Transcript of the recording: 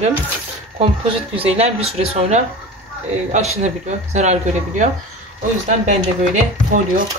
Kompozit yüzeyler bir süre sonra aşınabiliyor, zarar görebiliyor. O yüzden ben de böyle folyo.